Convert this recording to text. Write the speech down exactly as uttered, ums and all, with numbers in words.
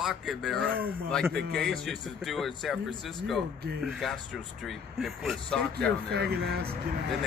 In there, Oh my like the gays used to do in San Francisco, You- you are gay. Castro Street. They put a sock Take your down there. faggot ass and get out. Then